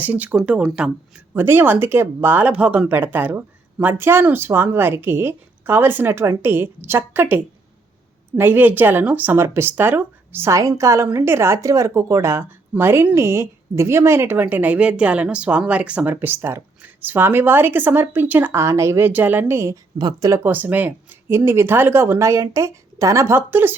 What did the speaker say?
దర్శించుకుంటూ ఉంటాం. ఉదయం అందుకే బాలభోగం పెడతారు. మధ్యాహ్నం స్వామివారికి కావలసినటువంటి చక్కటి నైవేద్యాలను సమర్పిస్తారు. సాయంకాలం నుండి రాత్రి వరకు కూడా మరిన్ని దివ్యమైనటువంటి నైవేద్యాలను స్వామివారికి సమర్పిస్తారు. స్వామివారికి సమర్పించిన ఆ నైవేద్యాలన్నీ భక్తుల కోసమే. ఇన్ని విధాలుగా ఉన్నాయంటే తన భక్తులు.